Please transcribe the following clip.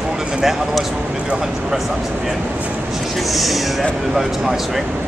Ball in the net, otherwise we're going to do 100 press-ups at the end. She should be hitting the net with a low to high swing.